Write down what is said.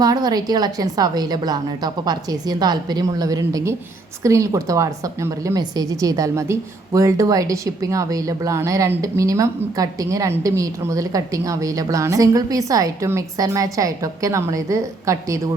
ഒരുപാട് variety collections available ആണ് കേട്ടോ. അപ്പോൾ പർച്ചേസ് ചെയ്യാൻ താല്പര്യമുള്ളവരുണ്ടെങ്കിൽ സ്ക്രീനിൽ കൊടുത്ത വാട്സപ്പ് നമ്പറിൽ മെസ്സേജ് ചെയ്താൽ മതി. World wide shipping available ആണ്. Minimum cutting 2 metre മുതൽ കട്ടിങ് അവൈലബിൾ ആണ്. സിംഗിൾ പീസ് ആയിട്ടും mix and match ആയിട്ടൊക്കെ നമ്മളിത് കട്ട് ചെയ്ത്.